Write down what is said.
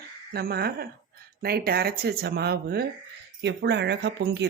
நம்ம நைட்டு அரைச்சி வச்ச மாவு எவ்வளோ அழகாக பொங்கி.